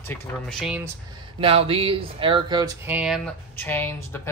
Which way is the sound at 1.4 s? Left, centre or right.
Right.